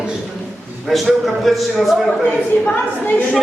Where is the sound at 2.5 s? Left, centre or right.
Left.